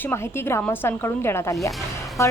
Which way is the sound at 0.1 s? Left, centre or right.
Left.